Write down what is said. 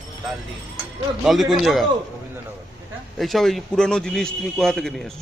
তালদি কোন জায়গা? এইসব এই পুরনো জিনিস তুমি কোথা থেকে নিয়ে এসছো?